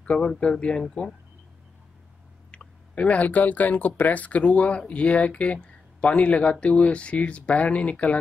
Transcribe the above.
Cover कर दिया इनको। मैं हल्का हल्का इनको प्रेस करूँगा। ये है कि पानी लगाते हुए सीड्स बाहर नहीं निकल।